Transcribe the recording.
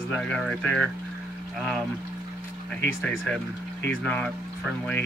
Is that guy right there. He stays hidden. He's not friendly.